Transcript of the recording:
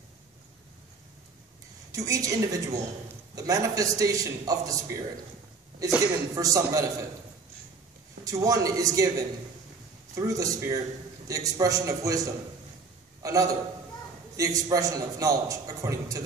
To each individual, the manifestation of the Spirit is given for some benefit. To one is given, through the Spirit, the expression of wisdom, another, the expression of knowledge according to the